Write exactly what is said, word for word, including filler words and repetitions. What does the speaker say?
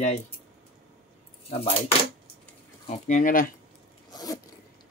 Giây là bảy, một ngăn ở đây.